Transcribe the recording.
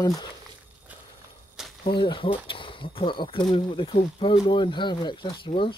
I can't remember what they're called. Proline Havax, that's the ones.